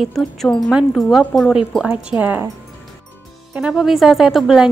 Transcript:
Itu cuman 20.000 aja. Kenapa bisa saya tuh belanja?